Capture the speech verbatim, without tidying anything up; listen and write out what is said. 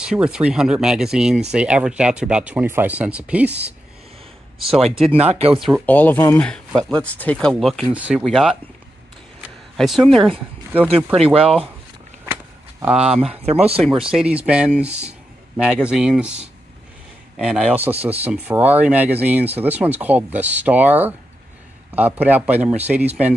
Two or three hundred magazines. They averaged out to about twenty-five cents a piece. So I did not go through all of them, but let's take a look and see what we got. I assume they're, they'll do pretty well. Um, they're mostly Mercedes-Benz magazines, and I also saw some Ferrari magazines. So this one's called The Star, uh, put out by the Mercedes-Benz.